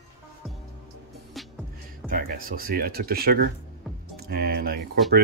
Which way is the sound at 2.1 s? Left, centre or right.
Right.